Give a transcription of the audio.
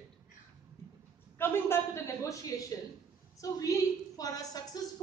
Coming back to the negotiation, so we, for a successful